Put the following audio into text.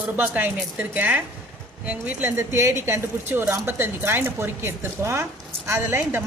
ரூபாய் காயின் எடுத்திருக்கேன். எங்கள் வீட்டில் இருந்து தேடி கண்டுபிடிச்சி ஒரு 55 காயினை பொறுக்கி எடுத்திருக்கோம். அதில் இந்த